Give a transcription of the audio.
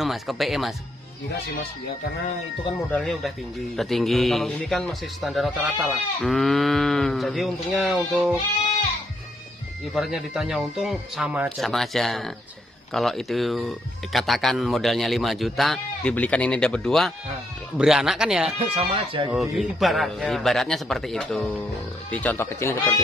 Mas, ke PE, Mas? Enggak sih, Mas, ya karena itu kan modalnya udah tinggi. Udah tinggi. Nah, kalau ini kan masih standar rata-rata lah. Jadi untungnya untuk ibaratnya ditanya untung sama aja. Sama aja. Sama aja. Kalau itu katakan modalnya 5 juta, dibelikan ini dapat dua, beranak kan ya? Sama aja gitu, Oh, gitu. Ibaratnya. Ibaratnya seperti itu. Di contoh kecilnya seperti